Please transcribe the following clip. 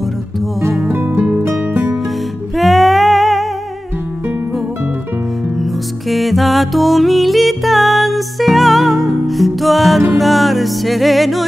Pero nos queda tu militancia, tu andar sereno.